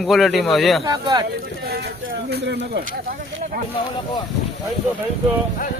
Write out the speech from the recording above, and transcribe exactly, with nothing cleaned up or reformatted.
ક્વોલિટીમાં છે.